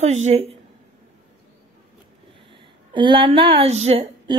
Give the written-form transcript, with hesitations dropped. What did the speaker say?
G. La nage.